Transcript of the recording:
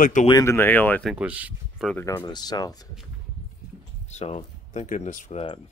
Like the wind and the hail, I think, was further down to the south. So thank goodness for that.